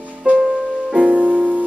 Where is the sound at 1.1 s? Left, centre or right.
Right.